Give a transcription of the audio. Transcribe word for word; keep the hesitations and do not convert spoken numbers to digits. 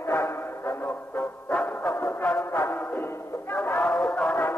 กันสนุกสุขสันต์ต้องสุขสันต์ทันทีแล้วเราก็หัน